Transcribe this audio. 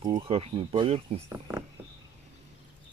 ПВХшную поверхность.